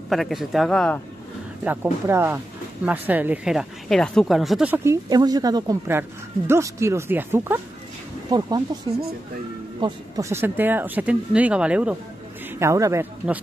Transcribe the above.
Para que se te haga la compra más ligera. El azúcar. Nosotros aquí hemos llegado a comprar 2 kilos de azúcar. ¿Por cuánto, Simo? Por 60 o 70, no llegaba al euro. Y ahora, a ver, nos